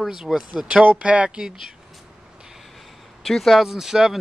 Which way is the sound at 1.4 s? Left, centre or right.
Centre.